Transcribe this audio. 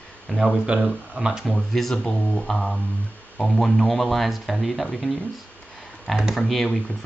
And now we've got a much more visible or more normalized value that we can use. And from here we could, for